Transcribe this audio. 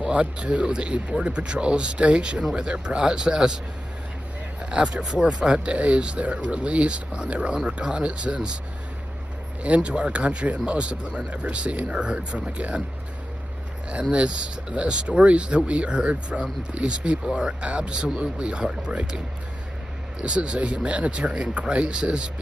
Brought to the Border Patrol station where they're processed. After 4 or 5 days, they're released on their own recognizance into our country, and most of them are never seen or heard from again. And the stories that we heard from these people are absolutely heartbreaking. This is a humanitarian crisis.